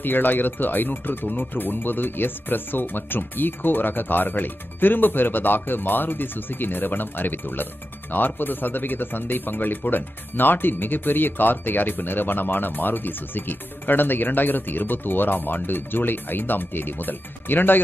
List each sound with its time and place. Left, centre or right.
0.0 s speech: left